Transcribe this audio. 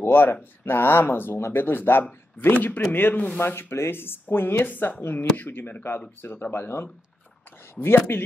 Agora, na Amazon, na B2W. Vende primeiro nos marketplaces, conheça o nicho de mercado que você está trabalhando, viabilize.